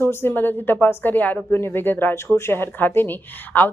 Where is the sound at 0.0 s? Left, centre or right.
Left.